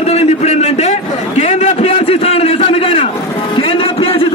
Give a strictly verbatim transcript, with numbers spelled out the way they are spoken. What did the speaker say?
అర్థమైంది ఇప్పుడు ఏంటంటే కేంద్ర పిఆర్సీ స్థానం తెలుసా మీకైనా? కేంద్ర పిఆర్సీ.